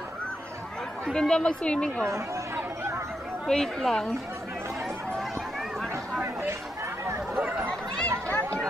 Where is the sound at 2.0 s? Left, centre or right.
Right.